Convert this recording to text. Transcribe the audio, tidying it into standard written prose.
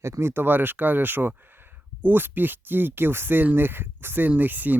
Як мій товариш каже, що успіх тільки в сильних сім'ях.